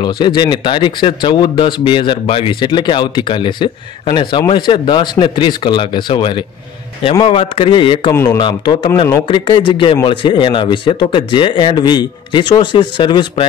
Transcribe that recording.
છે, જેની તારીખ છે 14/10/2022, એટલે કે આવતીકાલે છે અને સમય છે 10:30 કલાકે સવારે. એમાં વાત કરીએ એકમનું નામ, તો તમને નોકરી કઈ જગ્યાએ મળશે એના વિશે, તો કે J&V resources service.